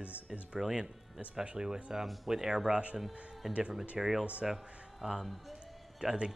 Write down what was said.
Is brilliant, especially with airbrush and different materials. So I think.